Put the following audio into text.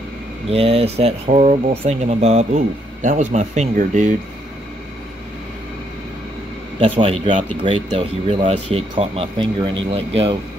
Yes, that horrible thingamabob. Ooh, that was my finger, dude. That's why he dropped the grape, though. He realized he had caught my finger and he let go.